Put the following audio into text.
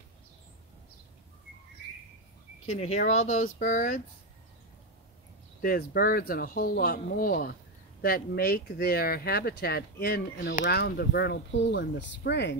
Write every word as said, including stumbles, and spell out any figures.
Can you hear all those birds? There's birds and a whole lot more that make their habitat in and around the vernal pool in the spring.